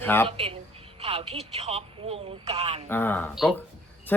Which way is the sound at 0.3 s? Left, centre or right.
Right.